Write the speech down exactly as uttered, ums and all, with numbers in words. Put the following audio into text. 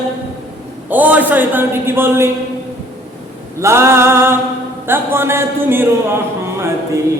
ও শয়তান, তুই কি বললি? লা তাকনাতু মির রাহমাতিল।